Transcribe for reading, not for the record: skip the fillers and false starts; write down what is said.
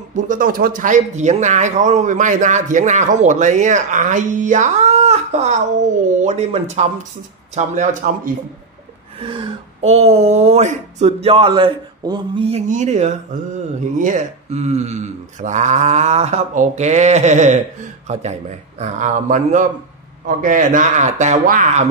คุณก็ต้องชดใช้เถียงนาให้เขาไปไหม้นาเถียงนาเขาหมดอะไรเงี้ยอายะ โอ้โหนี่มันช้ำช้ำแล้วช้ำอีก โอ้ยสุดยอดเลยโอ้มีอย่างนี้ด้วยเหรออย่างเงี้ย ครับโอเค เข้าใจไหม มันก็โอเคนะแต่ว่า